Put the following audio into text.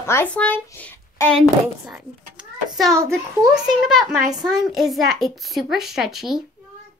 My slime and Dane's slime. So the cool thing about my slime is that it's super stretchy.